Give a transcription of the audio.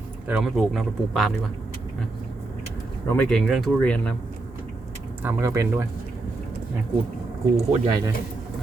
แต่เราไม่ปลูกนะเราปลูกปาล์มดีกว่านะ เราไม่เก่งเรื่องทุเรียนนะ ทำมันก็เป็นด้วย นะกูโคตรใหญ่เลย